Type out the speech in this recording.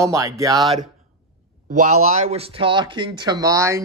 Oh my God. While I was talking to my